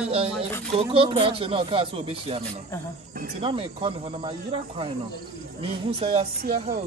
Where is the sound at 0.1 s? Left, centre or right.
Right.